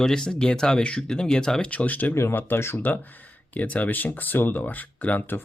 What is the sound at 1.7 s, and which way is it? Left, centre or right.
Speech, left.